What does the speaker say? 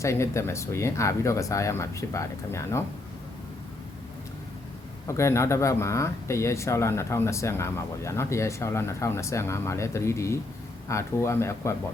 ကြိုက်နှစ်သက်မယ်ဆိုရင်အာပြီးတော့ကစားရမှာဖြစ်ပါတယ်ခင်ဗျာနော်ဟုတ်ကဲ့နောက်တစ်ပတ်မှာ1ရက်6လ2025မှာပေါ့ဗျာနော်1ရက်6လ2025မှာလဲ 3D အာထိုးရမယ့်အကွက်ပေါ့။